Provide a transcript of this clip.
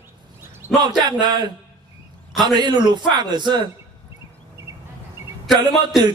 Noj caj ntawd, qhov no ib lu lus faj lawm xwb. Raws li muab twm.